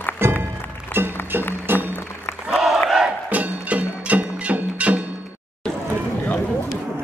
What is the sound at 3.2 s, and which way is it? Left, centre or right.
Music, right.